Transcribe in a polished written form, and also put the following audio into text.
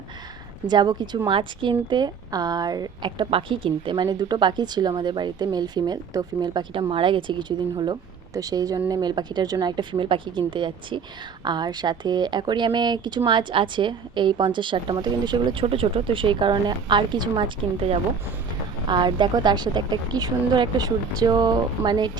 যাব কিছু মাছ কিনতে আর একটা পাখি কিনতে। মানে দুটো পাখি ছিল আমাদের বাড়িতে, মেল ফিমেল। তো ফিমেল পাখিটা মারা গেছে কিছুদিন হলো, তো সেই জন্যে মেল পাখিটার জন্য একটা ফিমেল পাখি কিনতে যাচ্ছি। আর সাথে অ্যাকোয়ারিয়ামে কিছু মাছ আছে, এই 50-60টা মতো, কিন্তু সেগুলো ছোটো ছোটো, তো সেই কারণে আর কিছু মাছ কিনতে যাব। আর দেখো তার সাথে একটা কি সুন্দর একটা সূর্য, মানে।